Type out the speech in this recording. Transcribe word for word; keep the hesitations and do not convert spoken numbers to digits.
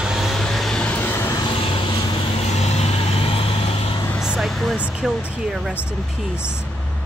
Cyclist killed here, rest in peace.